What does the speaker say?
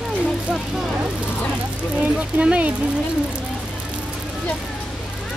Finalement, il y a des.